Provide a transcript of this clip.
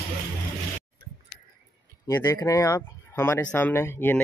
ये देख रहे हैं आप हमारे सामने ये।